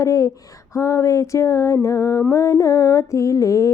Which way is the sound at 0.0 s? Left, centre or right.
Left.